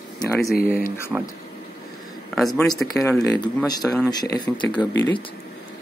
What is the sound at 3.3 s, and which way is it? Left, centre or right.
Speech, centre.